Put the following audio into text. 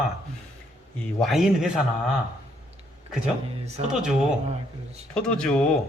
이 와인 회사나, 그죠? 포도주. 아, 그렇지. 포도주.